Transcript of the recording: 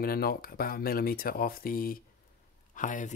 I'm going to knock about a millimeter off the height of